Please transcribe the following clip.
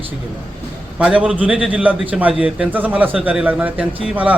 केलं. माझ्याबरोबर जुने जे जिल्हाध्यक्ष माजी आहेत त्यांचाच मला सहकार्य लागणार आहे, त्यांची मला.